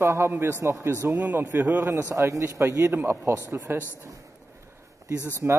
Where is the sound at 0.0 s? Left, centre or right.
Right.